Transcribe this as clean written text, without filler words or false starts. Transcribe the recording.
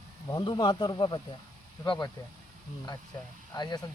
বন্ধু মাহাতো রূপা পাতিয়া। রূপাপাতিয়া। আচ্ছা, আজ।